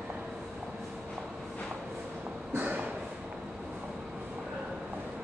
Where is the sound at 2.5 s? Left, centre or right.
Right.